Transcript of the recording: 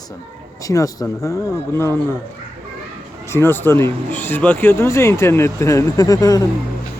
Çin aslanı. Ha, bunlar onlar. Çin aslanıymış. Siz bakıyordunuz ya internetten.